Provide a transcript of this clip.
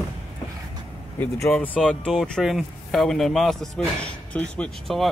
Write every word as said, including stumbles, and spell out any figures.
With the driver's side door trim, power window master switch, two switch type.